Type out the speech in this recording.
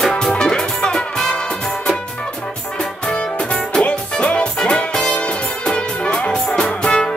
¡Uepa! ¡Oso!